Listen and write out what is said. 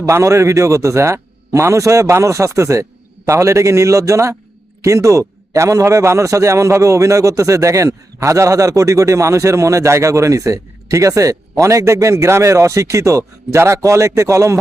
বানরের ভিডিও করতেছে, হ্যাঁ, মানুষ হয়ে বানর সাজতেছে, তাহলে এটা কি নির্লজ্জ না? কিন্তু এমনভাবে বানর সাজে, এমনভাবে অভিনয় করতেছে, দেখেন হাজার হাজার কোটি কোটি মানুষের মনে জায়গা করে নিছে। ঠিক আছে, অনেক দেখবেন গ্রামের অশিক্ষিত যারা ক লিখতে কলম।